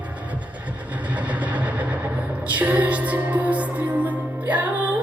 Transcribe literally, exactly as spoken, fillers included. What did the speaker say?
Чуєш ці постріли прямо.